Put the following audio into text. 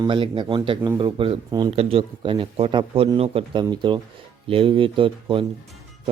માલિકના contact number ઉપર phone કરજો અને ખોટા ફોન ન કરતા મિત્રો. લેવી હોય તો જ ફોન.